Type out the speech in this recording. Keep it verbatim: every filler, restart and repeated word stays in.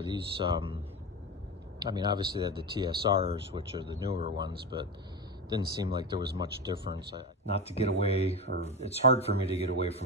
These, um, I mean, obviously they have the T S Rs, which are the newer ones, but didn't seem like there was much difference. I, not to get away, or it's hard for me to get away from.